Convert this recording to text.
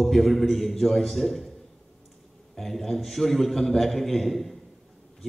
Hope everybody enjoys it, and I'm sure you will come back again.